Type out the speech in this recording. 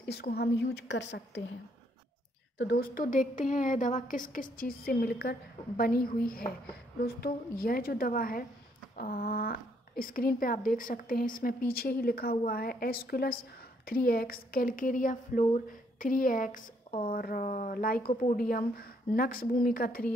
इसको हम यूज कर सकते हैं। तो दोस्तों देखते हैं यह दवा किस किस चीज़ से मिलकर बनी हुई है। दोस्तों यह जो दवा है स्क्रीन पे आप देख सकते हैं, इसमें पीछे ही लिखा हुआ है Aesculus 3X, calcarea fluor 3X और लाइकोपोडियम नक्स भूमिका 3।